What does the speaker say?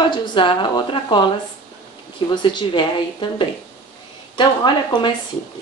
Pode usar outra cola que você tiver aí também. Então, olha como é simples.